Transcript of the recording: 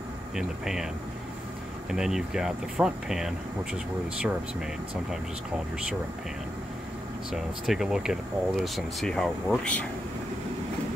in the pan. And then you've got the front pan, which is where the syrup's made, sometimes just called your syrup pan. So let's take a look at all this and see how it works.